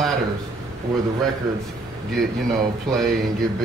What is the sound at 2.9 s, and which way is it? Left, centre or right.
Speech, centre.